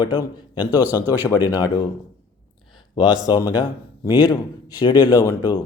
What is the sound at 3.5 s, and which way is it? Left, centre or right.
Speech, centre.